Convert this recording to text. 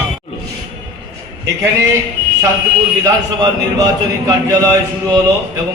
এখানে শান্তিপুর বিধানসভার নির্বাচনী কার্যালয় শুরু হলো এবং।